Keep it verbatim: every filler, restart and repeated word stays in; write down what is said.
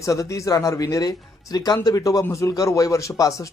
सदतीस, राहणार विन्हेरे, श्रीकांत विठोबा म्हसुलकर, वय वर्ष पासष्ट.